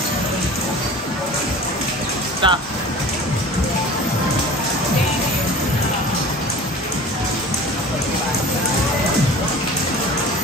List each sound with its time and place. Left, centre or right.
2.4 s speech: centre